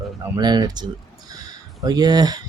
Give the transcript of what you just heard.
നമ്മളെയാണ് അടിച്ചത്. ഓക്കെ.